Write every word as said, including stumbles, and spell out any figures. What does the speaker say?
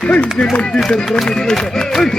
Ай, немов вітер пронеслися. Ай.